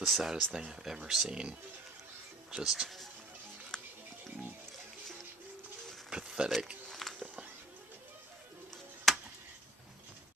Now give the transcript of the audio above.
The saddest thing I've ever seen. Just pathetic.